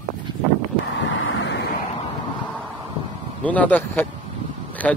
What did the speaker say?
Ну, надо.